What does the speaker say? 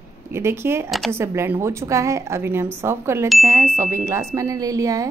ये देखिए अच्छे से ब्लेंड हो चुका है। अब इन्हें हम सर्व कर लेते हैं। सर्विंग ग्लास मैंने ले लिया है।